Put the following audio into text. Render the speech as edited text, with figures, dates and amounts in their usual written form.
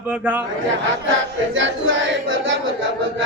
बघा. माझ्या हातात जादू आहे, बघा बघा बघा.